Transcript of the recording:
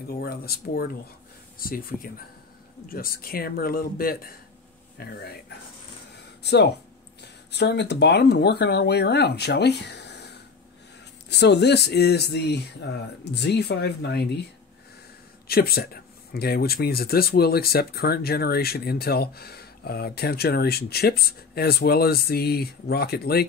Go around this board. We'll see if we can adjust the camera a little bit. All right. So, starting at the bottom and working our way around, shall we? So this is the Z590 chipset, okay, which means that this will accept current generation Intel 10th generation chips, as well as the Rocket Lake.